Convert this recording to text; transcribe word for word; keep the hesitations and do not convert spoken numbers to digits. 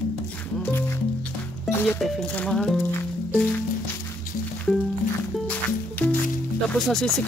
Mm. Jättefint kamahal. Tapos nasisik.